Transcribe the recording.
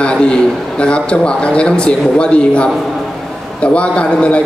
ดีนะครับ จังหวะการใช้น้ำเสียงผมว่าดีครับ แต่ว่าการดำเนินราย